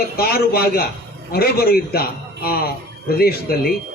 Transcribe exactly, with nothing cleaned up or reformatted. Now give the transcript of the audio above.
ಆರು ಭಾಗ ಅರಬರು ಇದ್ದ ಆ ಪ್ರದೇಶದಲ್ಲಿ.